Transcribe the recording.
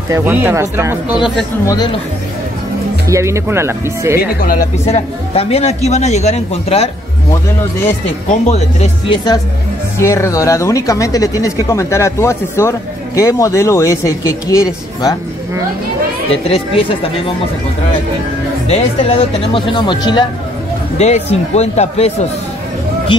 Te aguanta Y encontramos bastante. Todos estos modelos. Y ya viene con la lapicera. Viene con la lapicera. También aquí van a llegar a encontrar modelos de este combo de 3 piezas, cierre dorado. Únicamente le tienes que comentar a tu asesor qué modelo es el que quieres, ¿va? De 3 piezas también vamos a encontrar aquí. De este lado tenemos una mochila de 50 pesos.